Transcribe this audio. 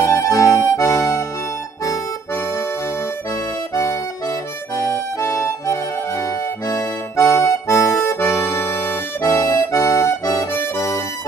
(no speech)